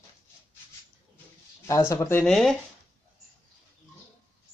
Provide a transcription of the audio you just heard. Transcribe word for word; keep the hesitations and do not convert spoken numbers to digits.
Nah, seperti ini.